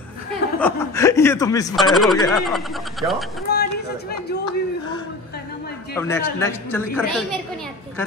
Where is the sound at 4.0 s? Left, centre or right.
Left.